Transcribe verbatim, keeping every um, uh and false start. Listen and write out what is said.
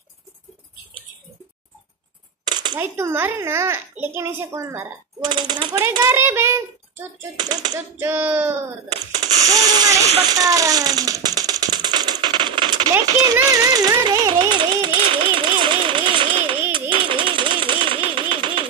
भाई तू मर ना, लेकिन इसे कौन मारा वो देखना पड़ेगा। रे बहन चो चो चो चो चो छोड़ूंगा नहीं, बता रहा हूँ। लेकिन ना ना ना रे रे रे रे रे रे रे रे रे रे रे रे रे रे रे रे।